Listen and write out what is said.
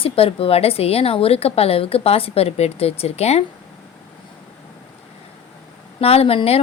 பாசிப்பருப்பு வடை செய்ய நான் 1 கப் அளவுக்கு பாசிப்பருப்பு எடுத்து வச்சுருக்கேன். 4 மணி நேரம்.